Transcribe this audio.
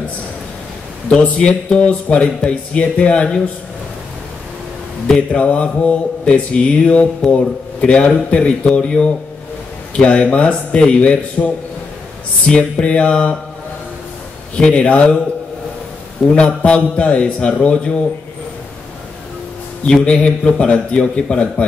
247 años de trabajo decidido por crear un territorio que, además de diverso, siempre ha generado una pauta de desarrollo y un ejemplo para Antioquia y para el país.